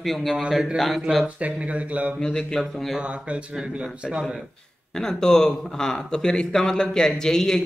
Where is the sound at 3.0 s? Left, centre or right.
Right.